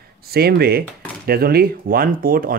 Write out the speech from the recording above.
Same way, there's only one port on.